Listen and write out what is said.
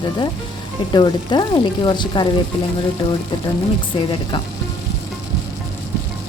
ഇട്ട് കൊടുത്ത് അതിലേക്ക് കുറച്ച് കറിവേപ്പിലയും കൂടി ഇട്ട് കൊടുത്തിട്ടൊന്ന് മിക്സ് ചെയ്തെടുക്കാം.